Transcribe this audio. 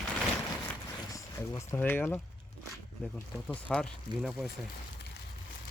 এক বস্তা হয়ে গেল। দেখুন কত সার বিনা পয়সায়।